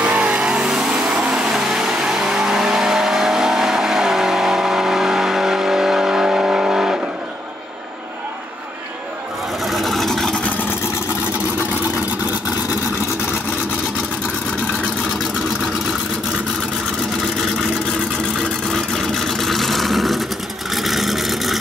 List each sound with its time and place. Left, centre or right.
0.0 s vehicle: centre
9.7 s vehicle: centre
10.3 s vehicle: centre
17.4 s vehicle: centre